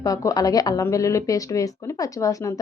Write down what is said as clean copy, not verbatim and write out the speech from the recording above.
అలాగే అల్లం వెల్లుల్లి పేస్ట్ వేసుకొని పచ్చివాసన అంతా.